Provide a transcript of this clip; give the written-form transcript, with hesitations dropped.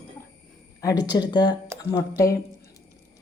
അടിച്ചെടുത്ത മുട്ടയും.